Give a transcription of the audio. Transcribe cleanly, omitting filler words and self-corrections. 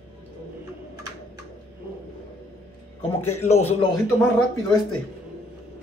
Como que lo siento más rápido este.